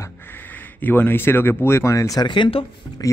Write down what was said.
Y bueno, hice lo que pude con el sargento. Y